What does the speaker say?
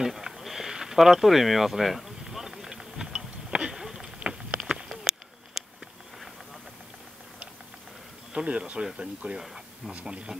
パラトルに見えますね。取れたらそれやったらにっこりやから、あそこに行かん。